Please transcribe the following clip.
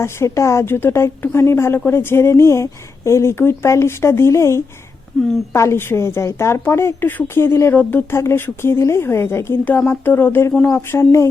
সেটা জুতোটা একটুখানি ভালো করে ঝেড়ে নিয়ে এই লিকুইড পালিশটা দিলেই পালিশ হয়ে যায়। তারপরে একটু শুকিয়ে দিলে, রোদ্দুর থাকলে শুকিয়ে দিলেই হয়ে যায়। কিন্তু আমার তো রোদের কোনো অপশান নেই।